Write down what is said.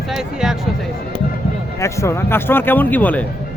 চাইছি 100 চাইছি। 100 না? কাস্টমার কেমন কি বলে?